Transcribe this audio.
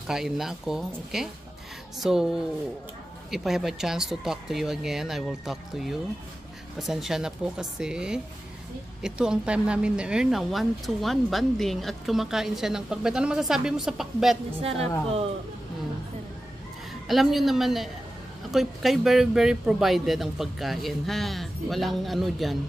Kain na ako, okay? So, if I have a chance to talk to you again, I will talk to you. Pasensya na po kasi ito ang time namin ni Erna, one-to-one bonding at kumakain siya ng pakbet. Ano masasabi mo sa pakbet? Masarap po. Alam niyo naman, eh, ako kayo very, very provided ang pagkain, ha? Walang ano dyan.